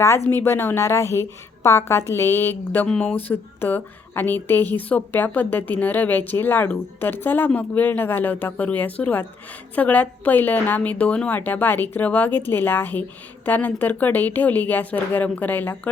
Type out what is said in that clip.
आज मी बनवणार आहे पाकातले एकदम मऊसूत आणि तेही सोप्या पद्धतीनं रव्याचे लाडू. तर चला मग वेळ न घालवता करूया सुरुवात. सगळ्यात पहिलं ना मी 2 वाट्या बारीक रवा घेतलेला आहे. त्यानंतर कढई ठेवली गॅसवर गरम करायला.